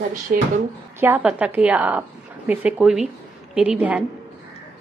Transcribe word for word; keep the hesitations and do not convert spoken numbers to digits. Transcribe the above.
Share करूँ, क्या पता कि आप में से कोई भी मेरी बहन।